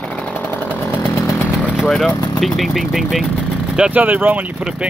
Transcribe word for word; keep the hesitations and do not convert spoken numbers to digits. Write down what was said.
Starts right up. Bing, bing, bing, bing, bing. That's how they run when you put a bing.